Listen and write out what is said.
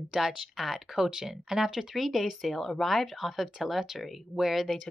Dutch at Cochin, and after 3 days' sail arrived off of Tellichery, where they took